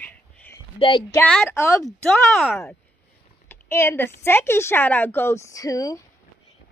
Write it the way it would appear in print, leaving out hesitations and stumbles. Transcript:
The God of Dog. And the second shout out goes to